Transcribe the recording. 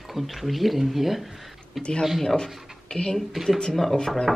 Kontrollieren hier. Und die haben hier aufgehängt, bitte Zimmer aufräumen.